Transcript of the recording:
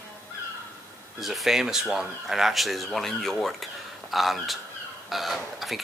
There's a famous one, and actually there's one in York, and I think